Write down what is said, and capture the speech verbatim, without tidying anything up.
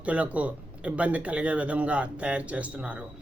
భక్తులకు ఇబ్బంది కలిగే విధంగా తయారు చేస్తున్నారు.